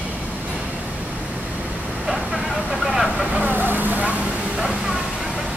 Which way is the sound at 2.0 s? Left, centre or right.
Centre.